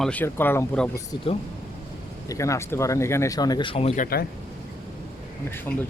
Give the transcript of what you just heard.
মালয়েশিয়ার কুয়ালালামপুরে অবস্থিত। এখানে আসতে পারেন, এখানে এসে অনেকে সময় কাটায়, অনেক সুন্দর।